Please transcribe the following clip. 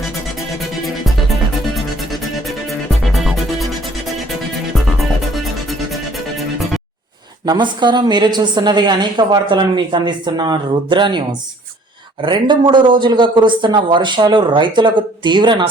నమస్కారం, మీరు చూస్తున్నది అనేక వార్తలను మీకు అందిస్తున్న రుద్ర న్యూస్. 2-3 రోజులుగా కురుస్తున్న వర్షాలు రైతులకు తీవ్ర